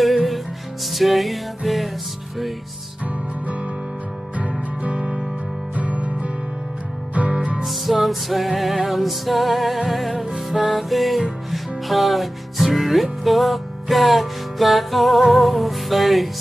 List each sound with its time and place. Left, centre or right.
0.0 s music: centre
5.8 s music: right
7.6 s music: centre